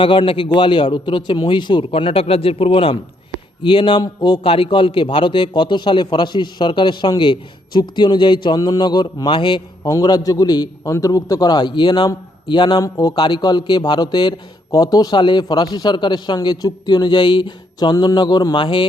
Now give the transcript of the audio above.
জুনাগড় নাকি গোয়ালিয়র? উত্তর হচ্ছে মহীশূর, কর্ণাটক রাজ্যের পূর্ব নাম। ইয়েনাম ও কারিকলকে ভারতে কত সালে ফরাসি সরকারের সঙ্গে চুক্তি অনুযায়ী চন্দননগর, মাহে অঙ্গরাজ্যগুলি অন্তর্ভুক্ত করা হয়? ইয়ানাম ও কারিকলকে ভারতের কত সালে ফরাসি সরকারের সঙ্গে চুক্তি অনুযায়ী চন্দননগর, মাহে